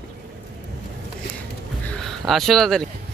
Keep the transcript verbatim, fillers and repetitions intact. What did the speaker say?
আসো তাড়াতাড়ি।